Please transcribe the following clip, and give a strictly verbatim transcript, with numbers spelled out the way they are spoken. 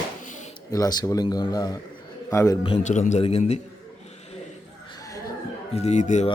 ఇలా శివలింగంలా ఆవిర్భవించడం జరిగింది. ఇది దేవా.